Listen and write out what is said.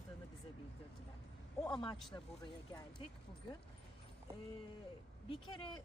Bize bildirdiler. O amaçla buraya geldik bugün. Bir kere.